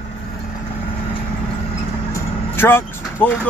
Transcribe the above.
Trucks, bulldozers.